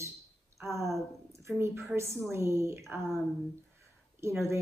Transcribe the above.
For me personally, you know, the